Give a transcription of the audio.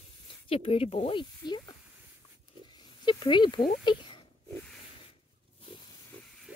You're a pretty boy. Yeah. You're a pretty boy.